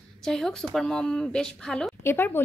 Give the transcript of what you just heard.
যাই হোক, সুপারমম বেশ ভালো। এবার বলি।